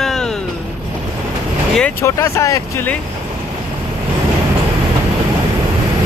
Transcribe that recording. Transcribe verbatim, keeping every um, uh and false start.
ये छोटा सा है एक्चुअली।